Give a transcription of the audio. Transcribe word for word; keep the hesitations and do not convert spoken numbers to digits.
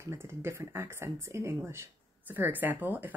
Documented in different accents in English. So for example, if